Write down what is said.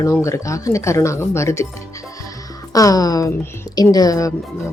வரணுங்கிறதுக்காக அந்த கருநாகம் வருது. இந்த.